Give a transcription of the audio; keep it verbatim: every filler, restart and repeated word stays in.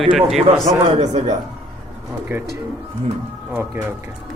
দুইটা ডিম আছে। সময় হয়ে গেছে গা। ওকে ওকে ওকে।